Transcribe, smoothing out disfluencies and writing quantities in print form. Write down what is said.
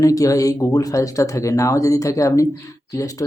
কী হয়, এই গুগল ফাইলসটা থাকে, নাও যদি থাকে আপনি প্লে স্টোর।